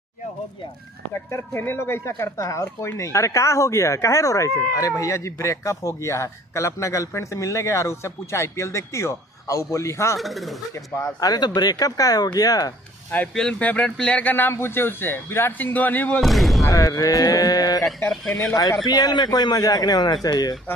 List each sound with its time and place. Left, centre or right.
1.3 s speech: left
10.1 s speech: centre
11.1 s speech: left
13.3 s speech: centre
16.2 s speech: centre
16.6 s speech: left
18.3 s speech: left
18.9 s a man's voice: left